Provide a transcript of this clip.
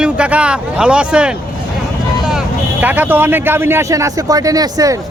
কাকা ভালো আছেন? কাকা তো অনেক গাভী নিয়ে আসেন, আজকে কয়টা নিয়ে আসছেন?